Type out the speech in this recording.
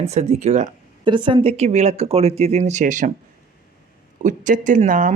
ശ്രദ്ധിക്കുക. ത്രിസന്ധ്യയ്ക്ക് വിളക്ക് കൊളുത്തിയതിനു ശേഷം ഉച്ചത്തിൽ നാമ.